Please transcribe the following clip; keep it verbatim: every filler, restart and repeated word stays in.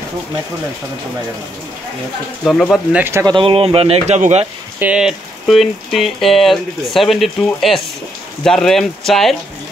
Macro lens পাবেন two megapixel. এই হচ্ছে। ধন্যবাদ। নেক্সটটা কথা বলবো আমরা, নেক্সট যাবো গা A twenty A seventy two S, যার র্যাম চার।